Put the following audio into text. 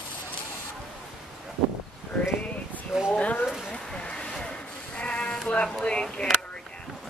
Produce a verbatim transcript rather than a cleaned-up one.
Straight shoulder. And left lead canter again.